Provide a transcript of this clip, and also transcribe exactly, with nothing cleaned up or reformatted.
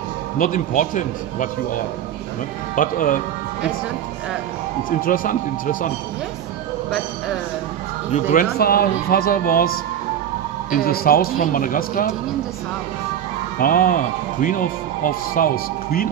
Not important what you are, ne? But uh, it's, I don't. Uh, it's interessant, interessant. Yes, but uh, if Your they don't believe- grandfather was in the uh, south from king- Madagascar? King in the south. Ah, Queen of, of South. Queen.